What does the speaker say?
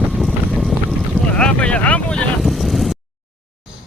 હા ભાઈ, હા, મોજા.